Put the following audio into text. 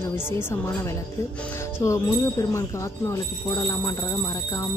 விசேஷமான விளக்கு. ஸோ முருகப்பெருமானுக்கு ஆத்ம விளக்கு போடலாமான்றதை மறக்காமல்.